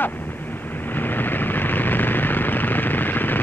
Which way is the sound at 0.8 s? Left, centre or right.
Left.